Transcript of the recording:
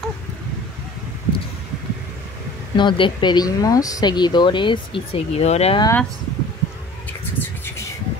Nos despedimos, seguidores y seguidoras.